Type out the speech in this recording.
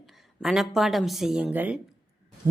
மனப்பாடம் செய்யுங்கள்.